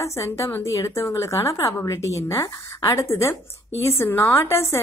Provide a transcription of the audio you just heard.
Centum வந்து எடுத்தவங்களுக்கான probability என்ன? அடுத்தது is not a.